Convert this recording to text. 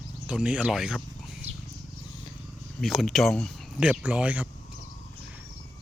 ต้นนี้อร่อยครับ มีคนจองเรียบร้อยครับ